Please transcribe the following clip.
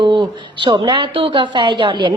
โฉมหน้าตู้กาแฟหยอดเหรียญ